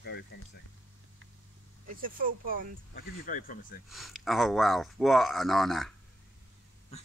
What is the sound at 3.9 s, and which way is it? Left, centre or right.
Speech, centre.